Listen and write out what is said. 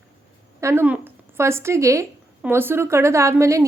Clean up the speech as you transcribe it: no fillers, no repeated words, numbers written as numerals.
ನಾನು ಫಸ್ಟಿಗೆ ಮೊಸರು ಕಡಿದಾದಮೇಲೆ.